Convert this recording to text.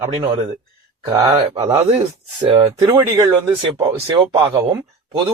அப்படின்னு வருது. அதாவது திருவடிகள் வந்து சிவப்பாகவும்.